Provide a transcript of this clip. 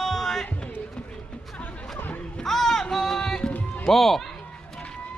Ball.